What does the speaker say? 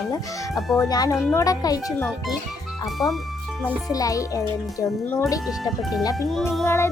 അപ്പോൾ ഞാൻ ഒന്നുകൂടെ കഴിച്ചു നോക്കി, അപ്പം മനസ്സിലായി എനിക്ക് ഒന്നുകൂടി ഇഷ്ടപ്പെട്ടില്ല. പിന്നെ നിങ്ങളെ.